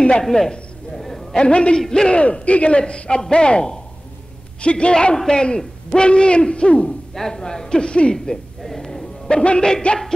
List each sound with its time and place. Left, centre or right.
0.2 s a man's voice: centre
1.3 s a man's voice: centre
7.2 s speech: centre